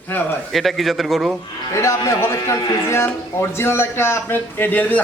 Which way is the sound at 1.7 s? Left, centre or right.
Left.